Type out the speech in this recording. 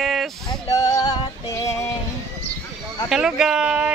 Hello, ate. Hello guys.